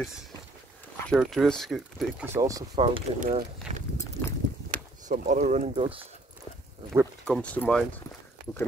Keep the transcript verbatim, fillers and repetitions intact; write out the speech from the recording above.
This characteristic is also found in uh, some other running dogs. A whippet comes to mind, who can.